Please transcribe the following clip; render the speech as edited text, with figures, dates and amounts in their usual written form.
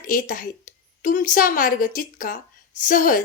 येत आहेत. तुमचा मार्ग तितका सहज.